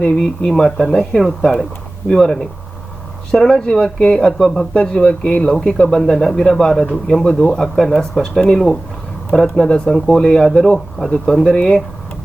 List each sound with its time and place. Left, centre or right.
0.0 s speech: centre
5.9 s speech: centre